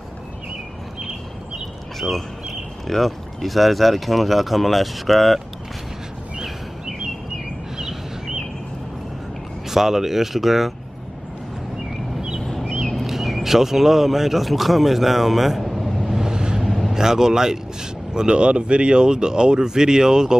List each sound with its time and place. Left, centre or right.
2.0 s speech: centre
9.7 s speech: centre
12.4 s a sound: centre
13.0 s speech: centre
16.2 s vehicle: right
16.9 s speech: centre
18.1 s speech: right